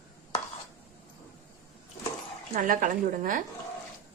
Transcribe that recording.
நல்லா கலந்து விடுங்க.